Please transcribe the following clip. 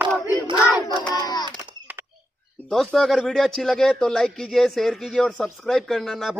दोस्तों अगर वीडियो अच्छी लगे तो लाइक कीजिए, शेयर कीजिए और सब्सक्राइब करना ना भूलें।